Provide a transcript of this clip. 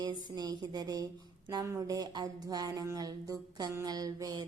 സ്നേഹിതരെ, നമ്മുടെ അധ്വാനങ്ങൾ, ദുഃഖങ്ങൾ,